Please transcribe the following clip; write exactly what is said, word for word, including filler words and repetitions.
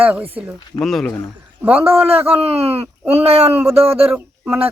হ্যাঁ, হয়েছিল। বন্ধ হলো কেন? বন্ধ হলো এখন উন্নয়ন বোধহয় ওদের মানে।